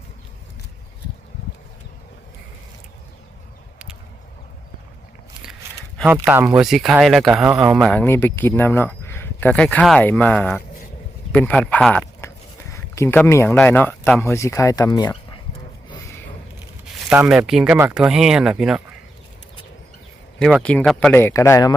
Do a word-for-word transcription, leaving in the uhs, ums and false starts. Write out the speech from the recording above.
เฮาตำหัวสิไคแล้วก็เฮาเอาหมากนี่ไปกินนำเนาะก็คล้ายๆหมาก เป็นผาดๆกินกับเมี่ยงได้เนาะตำหัวสิไคตำเมี่ยง ตำแบบกินกับหมากถั่วแห้น่ะพี่น้อง หรือว่ากินกับปลาแดกก็ได้เนาะ